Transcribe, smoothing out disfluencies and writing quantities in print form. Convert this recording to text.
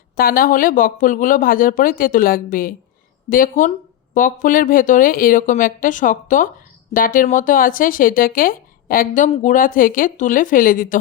তা না হলে বকফুলগুলো ভাজার পরে তেতো লাগবে। দেখুন, বকফুলের ভেতরে এরকম একটা শক্ত ডাঁটের মতো আছে, সেটাকে একদম গুঁড়া থেকে তুলে ফেলে দিতে।